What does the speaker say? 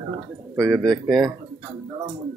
तो ये देखते हैं।